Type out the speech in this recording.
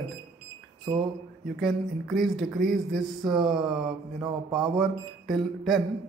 So you can increase, decrease this power till 10.